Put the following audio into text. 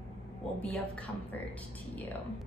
will be of comfort to you.